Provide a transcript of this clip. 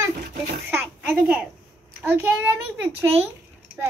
This side. I don't care. Okay, let me make the train. But